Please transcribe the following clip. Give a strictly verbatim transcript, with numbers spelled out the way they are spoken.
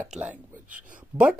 Language. But.